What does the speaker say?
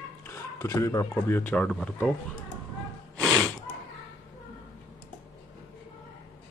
तो चलिए मैं आपको अभी ये चार्ट भरता हूँ।